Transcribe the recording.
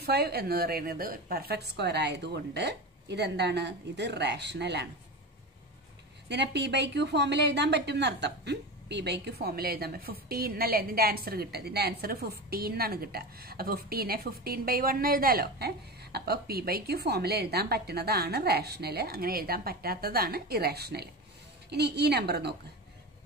5 എന്ന് പറയുന്നത് perfect square ആയതുകൊണ്ട് ഇതെന്താണ്? ഇത് റാഷണൽ ആണ്. ഇതിനെ P by Q ഫോമിൽ എഴുതാൻ പറ്റും എന്നർത്ഥം. P by Q ഫോമിൽ എഴുതാൻ പറ്റും. 15 എന്നല്ലേ ഇതിന്റെ ആൻസർ കിട്ടുക? ഇതിന്റെ ആൻസർ 15 എന്നാണ് കിട്ടുക. അപ്പൊ 15-നെ 15 ബൈ 1 എഴുതാലോ. അപ്പൊ P by Q ഫോമിൽ എഴുതാൻ പറ്റുന്നതാണ് റാഷണൽ, അങ്ങനെ എഴുതാൻ പറ്റാത്തതാണ് ഇറാഷണൽ. ഇനി ഈ നമ്പർ നോക്ക്.